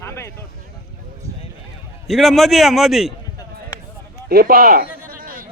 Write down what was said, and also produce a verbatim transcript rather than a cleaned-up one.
इकडं मधी या, मधी. हे पहा.